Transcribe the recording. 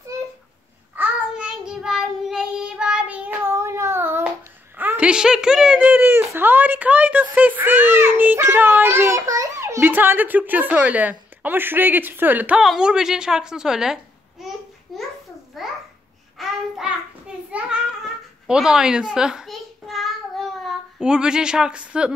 Teşekkür ederiz. Harikaydı sesin İkracığım. Bir tane de Türkçe söyle. Ama şuraya geçip söyle. Tamam, Uğur Böceği'nin şarkısını söyle. Nasıldı? O da aynısı. Uğur Böceği'nin şarkısı.